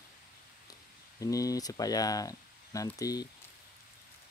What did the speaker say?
Ini supaya nanti.